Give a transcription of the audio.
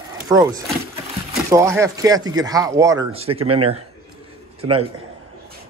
Froze. So I'll have Kathy get hot water and stick them in there tonight.